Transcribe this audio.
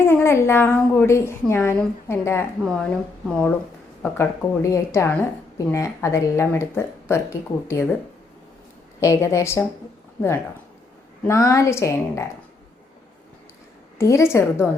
ഞങ്ങളെല്ലാം കൂടി, ഞാനും എന്റെ മോനും മോളും ഒക്കെ കൂടിയിട്ടാണ് പിന്നെ അതെല്ലാം എടുത്ത് പെറുക്കി കൂട്ടിയത്. ഏകദേശം ഇത് കണ്ടോ, 4 ചേന ഉണ്ടായിരുന്നു. തീരെ ചെറുതൊന്നും.